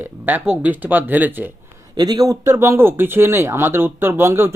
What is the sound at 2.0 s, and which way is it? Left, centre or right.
Speech, right.